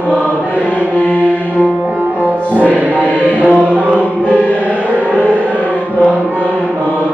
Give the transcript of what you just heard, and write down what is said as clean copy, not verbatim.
Beni seviyorum diye kandırma.